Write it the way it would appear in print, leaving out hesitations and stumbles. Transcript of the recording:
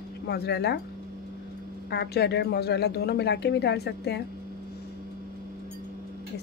Mozzarella, आप cheddar mozzarella दोनों मिला के भी डाल सकते हैं।